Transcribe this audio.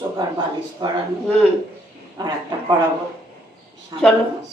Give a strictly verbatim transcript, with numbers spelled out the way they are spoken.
আর বালিশ করানো। হুম। আর একটা করাবো। চলো।